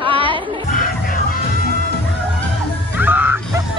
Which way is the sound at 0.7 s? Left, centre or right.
Left.